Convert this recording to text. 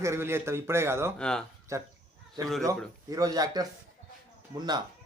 Reveal చేస్తాం, ఇప్పుడే కాదు. చూడు ఇప్పుడు. ఈరోజు యాక్టర్స్ మున్నా.